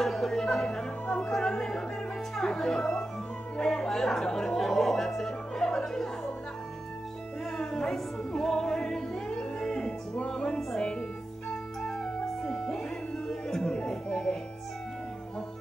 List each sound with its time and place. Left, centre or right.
0.0 s music: centre
1.0 s music: left
1.3 s chatter: centre
2.3 s speech: centre
3.6 s music: centre
7.5 s music: centre
13.3 s speech: centre